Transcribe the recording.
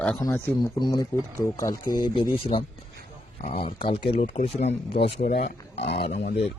এখন আছি মুকুটমণিপুর। তো কালকে বেরিয়েছিলাম, আর কালকে লোড করেছিলাম 10 ঘোড়া, আর আমাদের